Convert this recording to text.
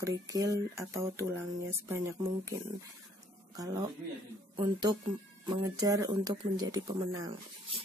kerikil atau tulangnya sebanyak mungkin kalau untuk mengejar untuk menjadi pemenang.